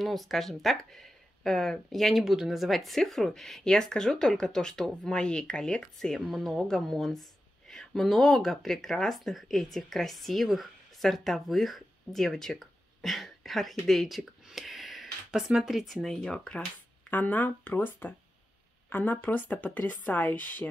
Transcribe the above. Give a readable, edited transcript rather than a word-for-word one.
Ну, скажем так, я не буду называть цифру, я скажу только то, что в моей коллекции много монс. Много прекрасных этих красивых сортовых девочек, орхидеечек. Посмотрите на ее окрас. Она просто потрясающая.